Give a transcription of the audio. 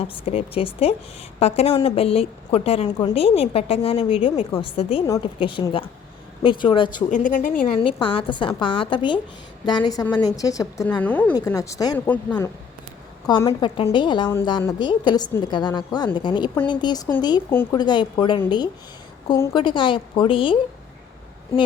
Subscribe చేస్తే పక్కనే ఉన్న బెల్ కొట్టారనుకోండి, నేను పెట్టంగానే వీడియో మీకు వస్తుంది నోటిఫికేషన్గా, మీరు చూడొచ్చు. ఎందుకంటే నేను అన్ని పాతవి దానికి సంబంధించే చెప్తున్నాను, మీకు నచ్చుతాయి అనుకుంటున్నాను. కామెంట్ పెట్టండి ఎలా ఉందా అన్నది తెలుస్తుంది కదా నాకు, అందుకని. ఇప్పుడు నేను తీసుకుంది కుంకుడుకాయ పొడి అండి. కుంకుడుకాయ పొడి.